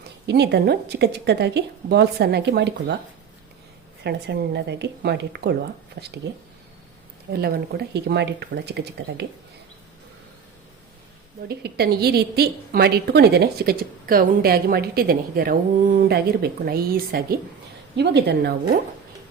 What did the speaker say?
ಇನ್ನಿದನ್ನು ಚಿಕ್ಕ ಚಿಕ್ಕದಾಗಿ ಬಾಲ್ಸನ್ನಾಗಿ ಮಾಡಿಕೊಳ್ಳುವ, ಸಣ್ಣ ಸಣ್ಣದಾಗಿ ಮಾಡಿಟ್ಕೊಳ್ಳುವ. ಫಸ್ಟಿಗೆ ಎಲ್ಲವನ್ನು ಕೂಡ ಹೀಗೆ ಮಾಡಿಟ್ಕೊಳ್ಳುವ ಚಿಕ್ಕ ಚಿಕ್ಕದಾಗಿ. ನೋಡಿ, ಹಿಟ್ಟನ್ನು ಈ ರೀತಿ ಮಾಡಿಟ್ಟುಕೊಂಡಿದ್ದೇನೆ, ಚಿಕ್ಕ ಚಿಕ್ಕ ಉಂಡೆಯಾಗಿ ಮಾಡಿಟ್ಟಿದ್ದೇನೆ. ಹೀಗೆ ರೌಂಡಾಗಿರಬೇಕು, ನೈಸಾಗಿ. ಇವಾಗ ಇದನ್ನು ನಾವು